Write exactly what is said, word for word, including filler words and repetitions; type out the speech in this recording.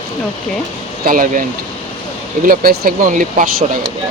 ওকে। Colour guarantee. এগুলো price থাকবে only পাঁচশো টাকা করে।